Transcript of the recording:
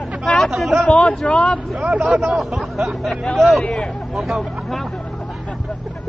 After the ball dropped. No, no, no. Hell out of here. Không, không.